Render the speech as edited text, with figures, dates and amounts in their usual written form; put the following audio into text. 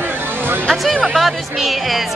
I'll tell you what bothers me is